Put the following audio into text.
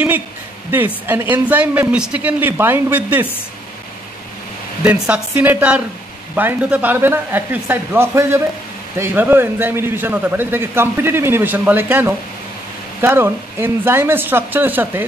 Mimic this, an enzyme may mistakenly bind with this, then succinate R bind হতে পারবে না, active site block হয়ে যাবে। তো এইভাবেও এনজাইম ইনহিবিশন হতে পারে, যেটাকে কম্পিটিটিভ ইনহিবিশন বলে। কেন? কারণ এনজাইমের স্ট্রাকচারের সাথে